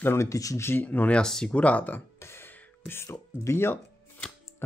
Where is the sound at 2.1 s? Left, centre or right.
Left.